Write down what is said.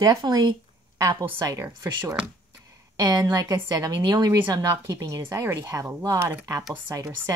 Definitely apple cider for sure. And like I said, I mean, the only reason I'm not keeping it is I already have a lot of apple cider.